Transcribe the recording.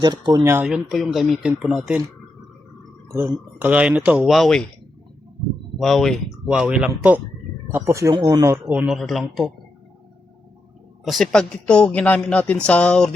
Po niya, yun po yung gamitin po natin. Kagaya nito, Huawei. Huawei, Huawei lang po. Tapos yung Honor, Honor lang po. Kasi pag ito ginamit natin sa